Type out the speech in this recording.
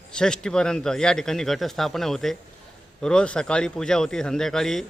षष्ठीपर्यंत या ठिकाणी घटस्थापना होते. रोज सकाळी पूजा होती, संध्याकाळी.